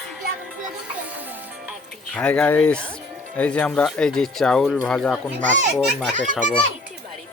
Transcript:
Hi guys, এই যে আমরা এই যে চাউল ভাজা এখন মাখবো, মাখে খাবো।